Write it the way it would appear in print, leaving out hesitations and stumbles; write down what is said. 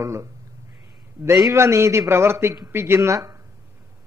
ഉള്ളൂ. ദൈവനീതി പ്രവർത്തിപ്പിക്കുന്ന.